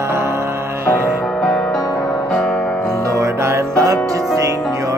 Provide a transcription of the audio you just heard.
Lord, I love to sing your